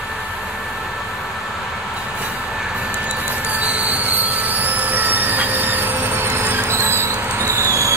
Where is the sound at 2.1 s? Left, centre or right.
Centre.